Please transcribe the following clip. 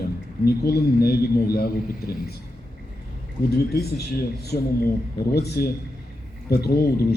Ніколи не відмовляв у підтримці. У 2007 році Петро одружився.